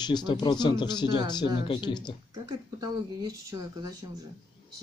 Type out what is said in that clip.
100% сидят все на каких-то. Какая-то патология есть у человека, зачем же?